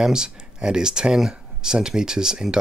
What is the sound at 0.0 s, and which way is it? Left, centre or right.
Speech, centre.